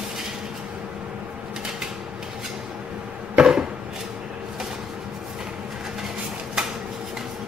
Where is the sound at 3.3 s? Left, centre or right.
Centre.